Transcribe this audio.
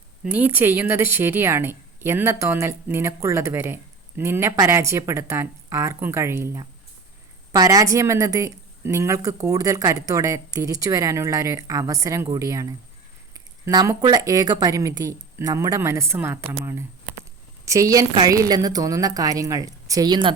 നീ ചെയ്യുന്നത് ശരിയാണ് എന്ന തോന്നൽ നിനക്കുള്ളതുവരെ നിന്നെ പരാജയപ്പെടുത്താൻ ആർക്കും കഴിയില്ല. പരാജയമെന്നത് നിങ്ങൾക്ക് കൂടുതൽ കരുത്തോടെ തിരിച്ചു വരാനുള്ള ഒരു അവസരം കൂടിയാണ്. നമുക്കുള്ള ഏക പരിമിതി നമ്മുടെ മനസ്സ് മാത്രമാണ്. ചെയ്യാൻ കഴിയില്ലെന്ന് തോന്നുന്ന കാര്യങ്ങൾ ചെയ്യുന്നത്.